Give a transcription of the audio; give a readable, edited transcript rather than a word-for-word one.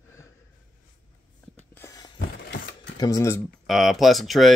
Comes in this plastic tray.